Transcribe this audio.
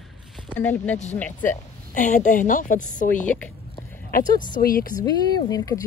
أنا البنات جمعت هذا هنا في هذا الصويك، عرفتوا هاد الصويك زويونين. كتجي.